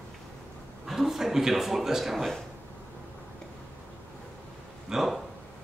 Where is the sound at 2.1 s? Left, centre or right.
Centre.